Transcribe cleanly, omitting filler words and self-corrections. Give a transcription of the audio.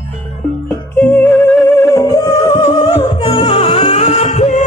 Kita.